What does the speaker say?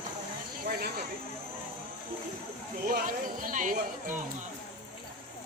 ว่ายน้ำแบบนี้ กลัวกลัว